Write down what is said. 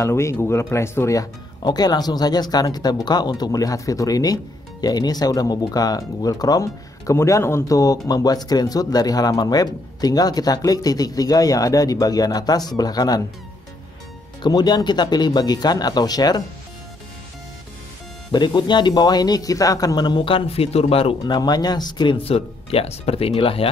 Melalui Google Play Store ya. Oke, langsung saja sekarang kita buka untuk melihat fitur ini. Ya, ini saya udah membuka Google Chrome. Kemudian untuk membuat screenshot dari halaman web, tinggal kita klik titik tiga yang ada di bagian atas sebelah kanan. Kemudian kita pilih bagikan atau share. Berikutnya di bawah ini kita akan menemukan fitur baru, namanya screenshot. Ya, seperti inilah ya.